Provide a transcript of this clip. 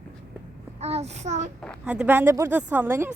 Alsam. Hadi ben de burada sallanayım.